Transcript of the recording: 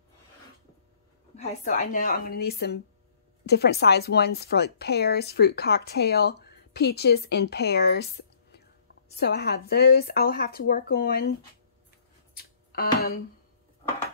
Okay, so I know I'm going to need some different size ones for like pears, fruit cocktail, peaches, and pears. So I have those I'll have to work on.